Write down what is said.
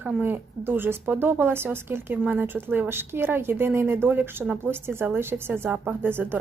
Дуже сподобалося, оскільки в мене чутлива шкіра. Єдиний недолік, що на блузці залишився запах дезодоранту.